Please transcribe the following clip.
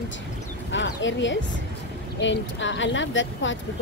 Areas, and I love that part because.